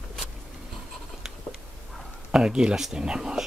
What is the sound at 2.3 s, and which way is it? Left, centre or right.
Speech, centre.